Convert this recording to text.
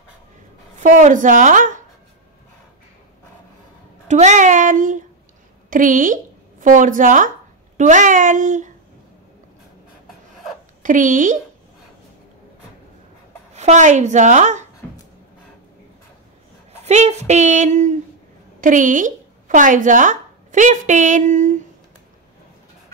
4 za 12. 3 4 za 12. 3 5 za 15. 3 5 za 15.